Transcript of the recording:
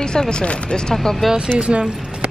7 cents. This Taco Bell seasoning.